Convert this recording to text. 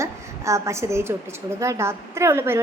പശ തേച്ച് ഒട്ടിച്ച് കൊടുക്കുക കേട്ടോ. അത്രയേ ഉള്ളൂ പരിപാടി.